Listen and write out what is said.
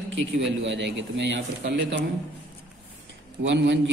के की वैल्यू आ जाएगी। तो मैं यहाँ पर कर लेता हूँ 110।